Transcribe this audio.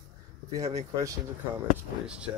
If you have any questions or comments, please chat.